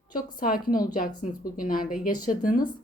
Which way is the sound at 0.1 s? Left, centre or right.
Left.